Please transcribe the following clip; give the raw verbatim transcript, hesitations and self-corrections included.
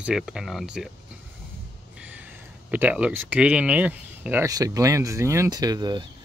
Zip and unzip. But that looks good in there. It actually blends into the